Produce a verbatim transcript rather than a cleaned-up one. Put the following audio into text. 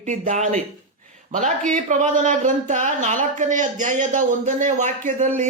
ಇಟ್ಟಿದ್ದಾನೆ. ಮಲಾಕಿ ಪ್ರವಾದನ ಗ್ರಂಥ ನಾಲ್ಕನೇ ಅಧ್ಯಾಯದ ಒಂದನೇ ವಾಕ್ಯದಲ್ಲಿ.